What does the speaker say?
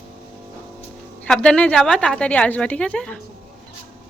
সাবধানে যাবা, তাড়াতাড়ি আসবা, ঠিক আছে?